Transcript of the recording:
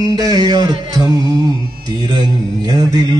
അർത്ഥം തിരഞ്ഞതിൽ.